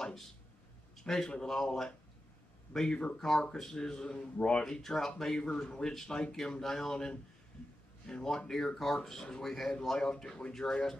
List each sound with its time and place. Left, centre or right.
0.9 s a man's voice: centre
3.5 s speech: centre; by 4.6 s left
4.6 s speech: centre